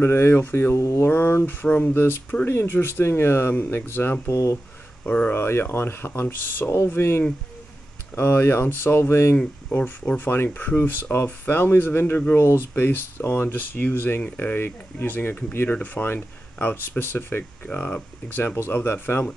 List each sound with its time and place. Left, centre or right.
0.0 s speech: left
0.7 s speech: left
1.0 s speech: left
5.0 s speech: centre
5.3 s speech: left
17.6 s speech: centre
18.6 s speech: left